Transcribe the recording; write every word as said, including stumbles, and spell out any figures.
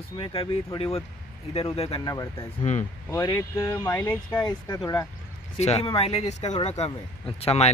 उसमें कभी थोड़ी बहुत इधर उधर करना पड़ता है। हम्म। और एक माइलेज का है इसका थोड़ा, सिटी में माइलेज इसका थोड़ा कम है। अच्छा।